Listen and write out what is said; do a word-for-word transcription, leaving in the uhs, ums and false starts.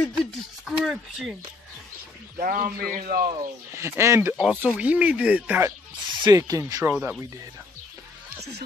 The description. Down below. And also, he made it, that sick intro that we did.